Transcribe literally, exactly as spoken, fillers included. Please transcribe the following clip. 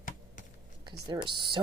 'Cause there is so